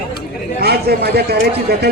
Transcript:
आज माझ्या कार्याची दखल.